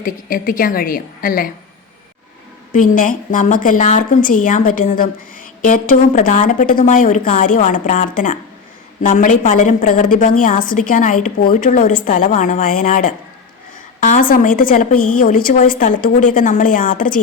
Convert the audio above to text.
എത്തിക്കാൻ കഴിയും, അല്ലേ? പിന്നെ നമുക്കെല്ലാവർക്കും ചെയ്യാൻ പറ്റുന്നതും ഏറ്റവും പ്രധാനപ്പെട്ടതുമായ ഒരു കാര്യമാണ് പ്രാർത്ഥന. നമ്മളീ പലരും പ്രകൃതി ഭംഗി ആസ്വദിക്കാനായിട്ട് പോയിട്ടുള്ള ഒരു സ്ഥലമാണ് വയനാട്. ആ സമയത്ത് ചിലപ്പോൾ ഈ ഒലിച്ചു പോയ സ്ഥലത്തു കൂടിയൊക്കെ നമ്മൾ യാത്ര.